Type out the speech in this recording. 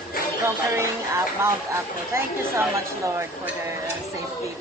Conquering Mount Apo. Thank you so much, Lord, for the safety.